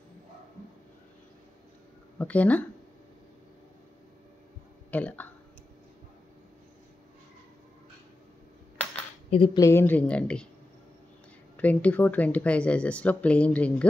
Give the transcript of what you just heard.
ఓకేనా? ఇలా ఇది ప్లెయిన్ రింగ్ అండి. 24, 25 సైజెస్లో ప్లెయిన్ రింగ్.